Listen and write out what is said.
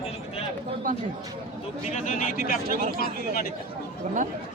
তোকে দিবে জন্য তুই ব্যবসা করু 5 বিঘা মাটি। না।